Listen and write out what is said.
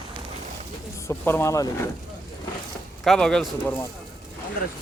Super माल आले इकडे. का बघेल सुपर माल?